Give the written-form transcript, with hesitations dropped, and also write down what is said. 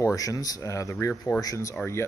Portions. The rear portions are yet